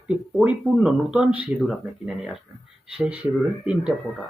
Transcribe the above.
একটি পরিপূর্ণ নূতন সিঁদুর আপনি কিনে নিয়ে আসবেন। সেই সিঁদুরের 3টা ফোঁটা।